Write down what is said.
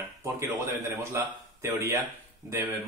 Porque luego también tenemos la teoría de